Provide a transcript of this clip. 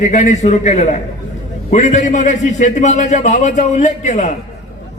ठिकाणी सुरू केलेला आहे. कोणीतरी मगाशी शेतमालाच्या भावाचा उल्लेख केला.